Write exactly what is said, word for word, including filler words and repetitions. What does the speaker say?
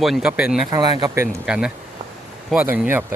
บนก็เป็นนะข้างล่างก็เป็นเหมือนกันนะ เพราะว่าตรงนี้แบบ